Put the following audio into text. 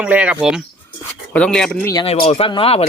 องแลครับผม พ่อทองแลเป็นมีหยังไงบอกให้ฟังเนาะพ่อ